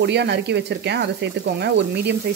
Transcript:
பொடியாக நறுக்கி வச்சுருக்கேன், அதை சேர்த்துக்கோங்க. ஒரு மீடியம் சைஸ்.